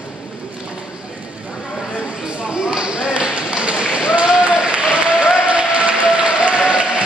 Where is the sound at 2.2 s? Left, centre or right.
Right.